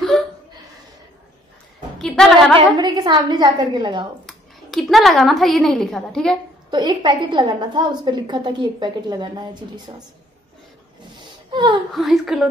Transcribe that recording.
कितना लगाना था? कैमरे के सामने जाकर के लगाओ। कितना लगाना था ये नहीं लिखा था, ठीक है? तो एक पैकेट लगाना था, उस पर लिखा था कि एक पैकेट लगाना है चिली सॉस। हाँ, इसको लो।